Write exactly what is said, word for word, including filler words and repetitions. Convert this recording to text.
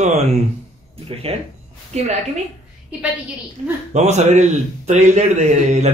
Con Regel. Kimra Kimi. Y Patty Yuri. Vamos a ver el trailer de la